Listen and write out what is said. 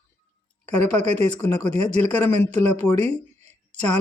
కరివేపాకు అయితే వేసుకున్న కొద్దిగా. జీలకర్ర మెంతుల పొడి చాలా.